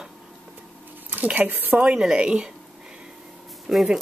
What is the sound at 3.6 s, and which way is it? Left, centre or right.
Speech, centre.